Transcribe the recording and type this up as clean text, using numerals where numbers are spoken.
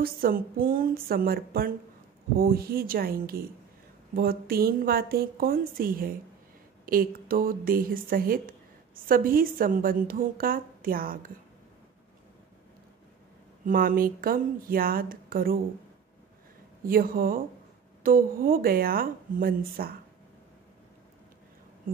संपूर्ण समर्पण हो ही जाएंगे। वह तीन बातें कौन सी है? एक तो देह सहित सभी संबंधों का त्याग, मामेकम याद करो, यह तो हो गया मनसा।